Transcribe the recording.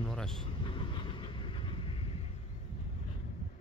În oraș.